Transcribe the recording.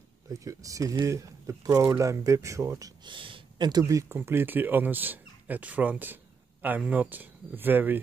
Like you see here, the Proline Bibshort. And to be completely honest, at front, I'm not very